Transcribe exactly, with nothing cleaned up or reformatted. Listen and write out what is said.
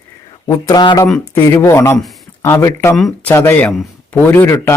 Uthradam Thiruvonam, Avittam Chathayam, Pururuttathi.